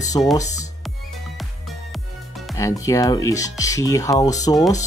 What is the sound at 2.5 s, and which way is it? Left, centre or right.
Speech, centre.